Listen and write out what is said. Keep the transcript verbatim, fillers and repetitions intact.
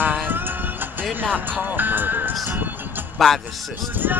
They're not called murderers by the system.